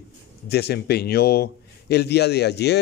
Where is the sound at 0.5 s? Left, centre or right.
Left.